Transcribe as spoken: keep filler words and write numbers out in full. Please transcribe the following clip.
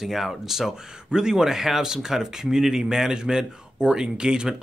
Out. And so really you want to have some kind of community management or engagement.